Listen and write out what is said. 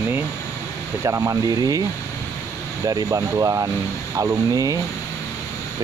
Ini secara mandiri dari bantuan alumni.